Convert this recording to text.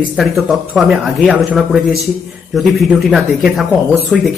বিস্তারিত তথ্য আমি আগেই আলোচনা করে দিয়েছি। যদি ভিডিওটি না দেখে থাকো অবশ্যই দেখে।